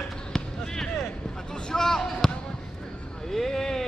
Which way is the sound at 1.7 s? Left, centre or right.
Centre.